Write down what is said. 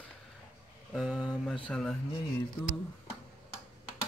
Masalahnya yaitu.